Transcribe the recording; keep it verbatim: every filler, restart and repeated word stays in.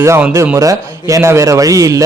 இதுதான் வந்து முறை. ஏன்னா வேறு வழி இல்லை.